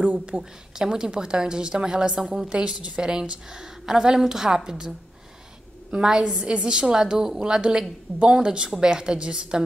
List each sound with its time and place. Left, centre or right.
0.0 s a woman's voice: right
0.4 s a woman's voice: centre
2.5 s a woman's voice: right